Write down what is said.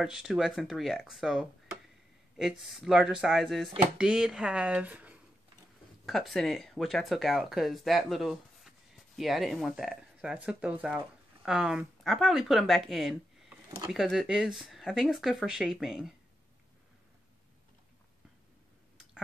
2X, and 3X. So it's larger sizes. It did have cups in it, which I took out because that little, yeah, I didn't want that. So I took those out. I probably put them back in because it is, I think it's good for shaping.